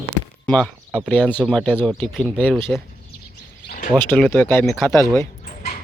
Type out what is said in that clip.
માં આ પ્રિયાંશુ માટે જો ટિફિન ભર્યું છે. હોસ્ટેલનું તો એ કાયમી ખાતા જ હોય.